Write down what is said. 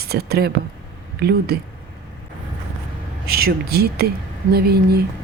Треба, люди, щоб діти на війні.